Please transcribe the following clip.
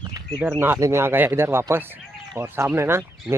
इधर नाले में आ गया इधर वापस। और सामने ना।